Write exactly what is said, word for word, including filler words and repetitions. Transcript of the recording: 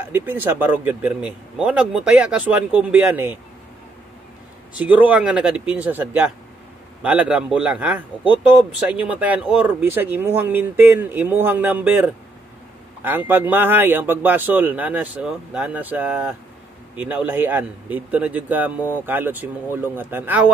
Depensa barog gyud pirmi. Mo nagmutaya ka swan kombi ani. Siguro ang nga nakadepensa sad ka. Balag rambo lang ha. O kutob sa inyong matayan or bisag imuhang mintin, imuhang number. Ang pagmahay, ang pagbasol nanas oh, nana sa inaulahian. Didto na jud ka mo kalot si mong ulo nga tan-awa.